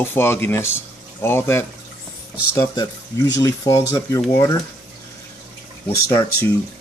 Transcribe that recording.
Fogginess. All that stuff that usually fogs up your water will start to